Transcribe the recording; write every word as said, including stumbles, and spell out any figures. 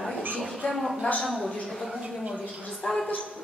Dzięki temu nasza młodzież, bo to głównie młodzież korzysta, ale też